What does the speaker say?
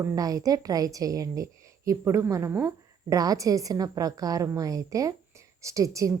అయితే ట్రై చేయండి. ఇప్పుడు మనము డ్రా చేసిన ప్రకారం అయితే స్టిచ్చింగ్.